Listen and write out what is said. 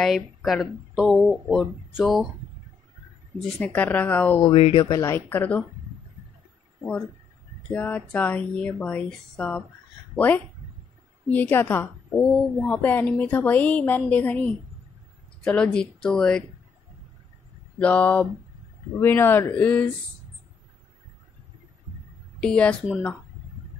कर दो और जो जिसने कर रखा हो वो वीडियो पे लाइक कर दो। और क्या चाहिए भाई साहब। ओए ये क्या था? ओ वहाँ पे एनिमी था भाई, मैंने देखा नहीं। चलो जीत तो गए। The winner is TS Munna.